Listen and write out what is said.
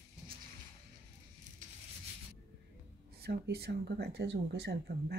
Sau khi xong các bạn sẽ dùng cái sản phẩm.